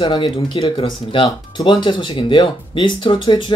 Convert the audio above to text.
자랑해 눈길을 끌었습니다. 두 번째 소식인데요. 미스트롯2에 출연.